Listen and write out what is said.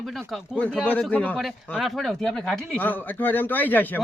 બેટા કોઈ ખબર જ નહીં, શું ખબર પડે? આ અઠવાડિયા સુધી આપણે કાઢી લઈશું. હા, અઠવાડિયામાં તો આવી જશે.